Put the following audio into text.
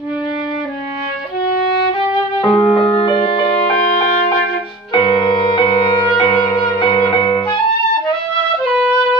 (no speech)